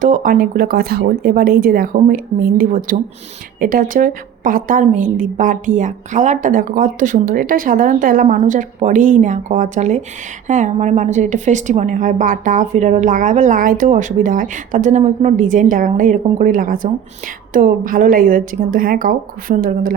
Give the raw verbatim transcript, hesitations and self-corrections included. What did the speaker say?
তো অনেকগুলো কথা হল। এবার এই যে দেখো মেহেন্দি পরছুম, এটা হচ্ছে পাতার মেহেন্দি বাটিয়া, কালারটা দেখো কত সুন্দর। এটা সাধারণত এলা মানুষ আর পরেই না কওয়া চলে, হ্যাঁ মানে মানুষের এটা ফেস্টি মনে হয়, বাটা ফিরারও লাগায় বা লাগাইতেও অসুবিধা হয়, তার জন্য আমি কোনো ডিজাইন লাগাং না, এরকম করেই লাগাছং। তো ভালো লাগে যাচ্ছে কিন্তু, হ্যাঁ কাউ খুব সুন্দর কিন্তু।